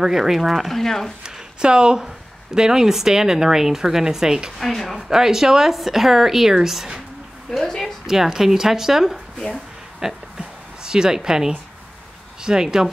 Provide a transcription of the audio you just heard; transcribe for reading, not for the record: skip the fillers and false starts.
Get rain rot. I know. So they don't even stand in the rain, for goodness sake. I know. All right, show us her ears. Those ears? Yeah, can you touch them? Yeah. She's like Penny. She's like, don't.